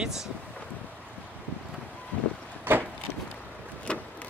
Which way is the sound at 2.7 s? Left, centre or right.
Right.